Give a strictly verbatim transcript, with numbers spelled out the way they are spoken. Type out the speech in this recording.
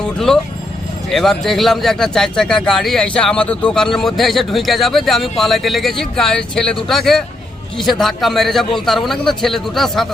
উঠলো। এবার দেখলাম যে একটা চার চাকা গাড়ি এসে আমাদের দোকানের মধ্যে এসে ঢুকে যাবে, যে আমি পালাইতে লেগেছি। গাড়ির ছেলে দুটাকে কিসে ধাক্কা মেরেছে বলতে পারবো না, কিন্তু ছেলে দুটা সাথে।